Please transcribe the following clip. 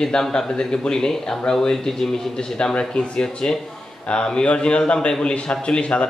দামটা আপনাদেরকে বলি নেই। আমরা ওএলটি যে মেশিনটা সেটা আমরা কিনছি হচ্ছে, আমি অরিজিনাল দামটাই বলি 47,000।